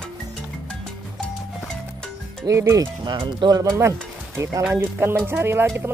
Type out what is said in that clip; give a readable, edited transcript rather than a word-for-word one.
Widih, mantul teman-teman. Kita lanjutkan mencari lagi teman.